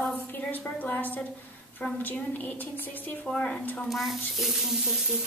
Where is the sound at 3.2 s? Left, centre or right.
Centre.